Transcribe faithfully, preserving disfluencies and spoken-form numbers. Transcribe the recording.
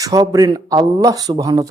সব ঋণ আল্লাহ সুবহানাহু।